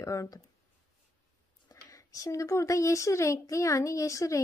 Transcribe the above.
Ördüm. Şimdi burada yeşil renkli, yani yeşil